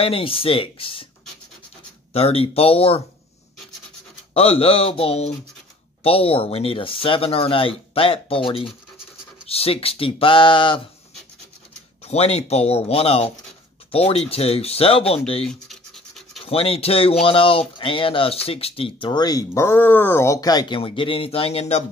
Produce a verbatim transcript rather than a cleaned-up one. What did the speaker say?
twenty-six, thirty-four, eleven, four. We need a seven or an eight. Fat forty, sixty-five, twenty-four, one off, forty-two, seventy, twenty-two, one off, and a sixty-three. Brrr. Okay, can we get anything in the